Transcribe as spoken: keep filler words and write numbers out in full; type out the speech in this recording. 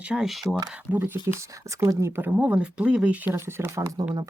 Що будуть якісь складні перемовини, впливи, і ще раз Ієрофант знову нам.